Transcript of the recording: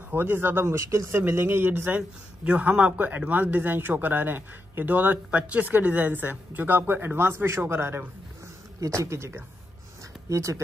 बहुत ही ज़्यादा मुश्किल से मिलेंगे ये डिज़ाइन जो हम आपको advance design show करा रहे हैं। ये 2025 के डिज़ाइन है जो कि आपको एडवांस में शो करा रहे हैं। ये चेक कीजिएगा, ये चेक।